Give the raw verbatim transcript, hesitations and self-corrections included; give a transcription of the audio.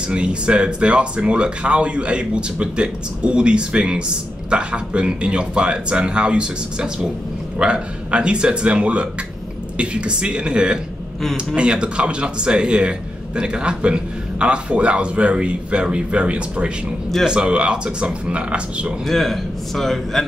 He said, they asked him, well, look, how are you able to predict all these things that happen in your fights and how are you so successful, right? And he said to them, well, look, if you can see it in here mm-hmm. and you have the courage enough to say it here, then it can happen. And I thought that was very, very, very inspirational. Yeah. So I took something from that, that's for sure. Yeah. So, and